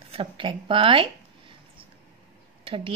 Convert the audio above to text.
Subtract by 38.